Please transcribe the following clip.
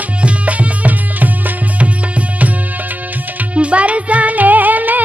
बरसाने में।